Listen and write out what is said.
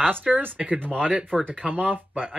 Blasters. I could mod it for it to come off, but I